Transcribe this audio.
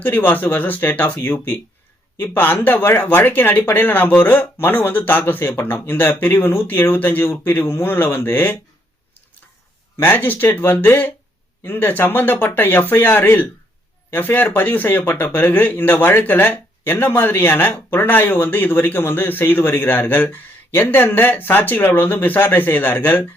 Vasu versus state of UP. இப்போ அந்த வழக்கின் அடிப்படையில் நம்ம ஒரு மனு வந்து தாக்கல் செய்யப்படணும். இந்த பிரிவு 175 உட்பிரிவு 3ல வந்து மேஜிஸ்ட்ரேட் வந்து இந்த சம்பந்தப்பட்ட எஃப்ஐஆர் பதிவு செய்யப்பட்ட பிறகு இந்த வழக்கில் என்ன மாதிரியான புலனாய்வு வந்து இது வரைக்கும் வந்து செய்து வருகிறார்கள், எந்தெந்த சாட்சிகளை வந்து விசாரணை செய்தார்கள்.